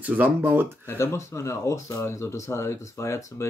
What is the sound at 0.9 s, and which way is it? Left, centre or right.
Speech, left.